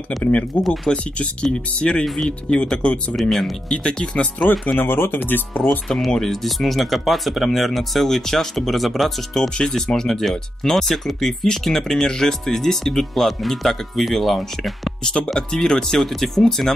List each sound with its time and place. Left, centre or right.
0.2 s speech: left
3.2 s speech: centre
3.6 s speech: centre
4.7 s speech: left
5.9 s speech: centre